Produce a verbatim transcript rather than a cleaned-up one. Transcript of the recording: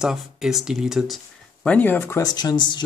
Stuff is deleted. When you have questions,